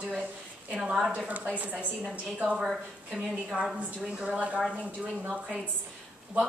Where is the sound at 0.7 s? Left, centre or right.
Centre.